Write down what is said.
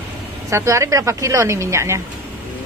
Satu hari berapa kilo nih minyaknya?